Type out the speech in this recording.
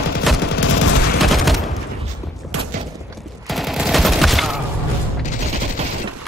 (no speech)